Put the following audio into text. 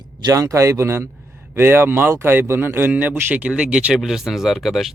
Can kaybının veya mal kaybının önüne bu şekilde geçebilirsiniz arkadaşlar.